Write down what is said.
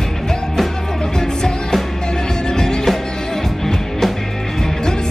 Got time for my good side and a little bit of heaven. Gonna